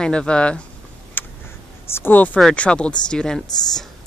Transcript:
Kind of a school for troubled students.